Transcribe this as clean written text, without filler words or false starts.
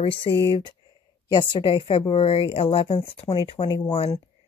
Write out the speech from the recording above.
Received yesterday, February 11th, 2021.